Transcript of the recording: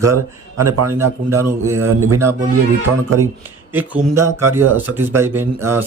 ઘર અને પાણીના કુંડાનું વિનામૂલ્યે વિતરણ કરી એક ઉમદા કાર્ય સતીશભાઈ બેન.